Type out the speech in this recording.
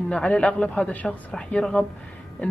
على الأغلب هذا الشخص راح يرغب.